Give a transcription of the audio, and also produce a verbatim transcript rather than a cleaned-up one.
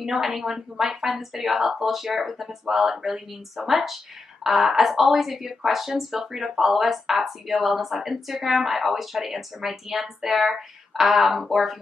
You know anyone who might find this video helpful, share it with them as well. It really means so much. Uh, as always, if you have questions, feel free to follow us at C B O Wellness on Instagram. I always try to answer my D Ms there. Um, or if you